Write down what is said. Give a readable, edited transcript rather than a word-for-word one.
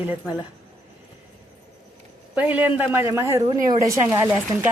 दिल्यात मला. पहिल्यांदा माझ्या माहेरून एवढ्या शेंगा आल्या असतील.